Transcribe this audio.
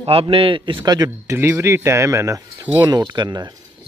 आपने इसका जो डिलीवरी टाइम है ना वो नोट करना है।